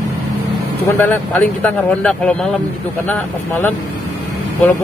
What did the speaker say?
Cuman paling kita ngeronda kalau malam gitu, karena pas malam walaupun